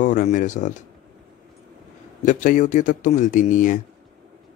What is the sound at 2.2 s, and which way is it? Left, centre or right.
Speech, left.